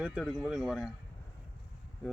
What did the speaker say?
சேர்த்து எடுக்கும்போது இங்கே பாருங்க. இது.